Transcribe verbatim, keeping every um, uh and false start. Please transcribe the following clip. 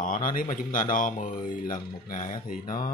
Nó nếu mà chúng ta đo mười lần một ngày thì nó.